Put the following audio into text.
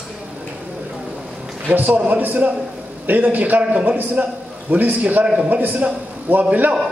Garsoor ma dhisna, ciidankii qaranka ma dhisna, booliiskii qaranka ma dhisna, waa bilow.